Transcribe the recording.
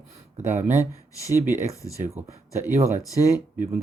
그 다음에 12x제곱. 자, 이와 같이 미분.